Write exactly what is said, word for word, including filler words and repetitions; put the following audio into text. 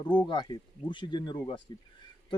रोग आहेत, बुरशीजन्य रोग असतील तर.